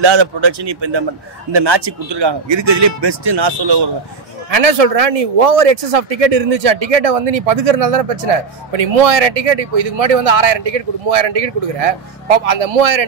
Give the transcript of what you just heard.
இல்லாத ப்ரொடக்ஷன் இப்போ இந்த மேட்ச்சுக்கு கொடுத்துருக்காங்க. இருக்கிறதுலே பெஸ்ட்டு நான் சொல்ல வருவேன். நான் என்ன சொல்றேன், நீ over excess of ticket இருந்துச்சா டிக்கெட்டை வந்து நீ பதுக்கிறதுனால தானே பிரச்சனை. இப்போ நீ 3000 டிக்கெட், இப்போ இதுக்கு முன்னாடி வந்து 6000 டிக்கெட் கொடு, 3000 டிக்கெட் கொடுக்குற, அந்த 3000.